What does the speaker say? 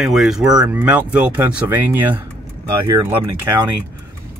Anyways, we're in Mountville, Pennsylvania, here in Lebanon County.